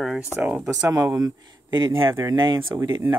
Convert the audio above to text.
So, but some of them, they didn't have their name, so we didn't know.